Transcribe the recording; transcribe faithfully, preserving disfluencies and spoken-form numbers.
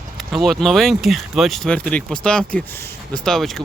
От, новенькі, двадцять четвертий рік поставки, доставочка.